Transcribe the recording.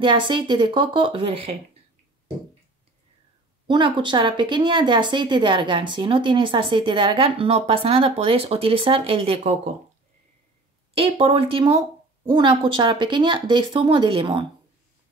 De aceite de coco virgen. Una cuchara pequeña de aceite de argán. Si no tienes aceite de argán, no pasa nada, podéis utilizar el de coco. Y por último, una cuchara pequeña de zumo de limón.